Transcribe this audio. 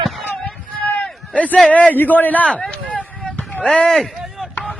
အေးဆေး အေး ညီကိုတွေလား။ အေး။